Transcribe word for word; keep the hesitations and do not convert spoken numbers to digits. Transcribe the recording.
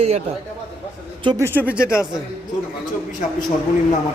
এটা চব্বিশ চব্বিশ যেটা আছে। চব্বিশ চব্বিশ আপনি সর্বনিম্ন আমার।